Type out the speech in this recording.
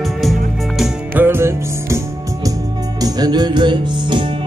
Her lips and her dress.